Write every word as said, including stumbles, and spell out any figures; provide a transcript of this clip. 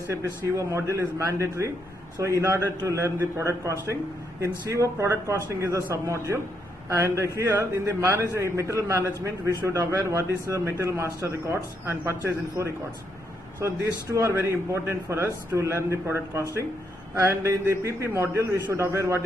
S A P C O module is mandatory. So in order to learn the product costing, in C O product costing is a submodule, and here in the manage material management we should aware what is the material master records and purchase info records. So these two are very important for us to learn the product costing. And in the P P module we should aware what